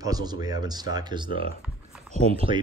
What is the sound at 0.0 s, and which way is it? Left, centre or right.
A man's voice, centre.